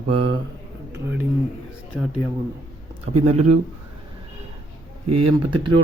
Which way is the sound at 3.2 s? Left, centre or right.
Right.